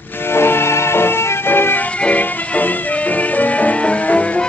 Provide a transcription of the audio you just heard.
(no speech)